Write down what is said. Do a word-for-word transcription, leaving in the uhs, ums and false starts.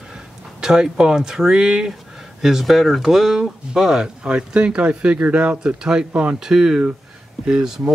Titebond three is better glue, but I think I figured out that Titebond two is more.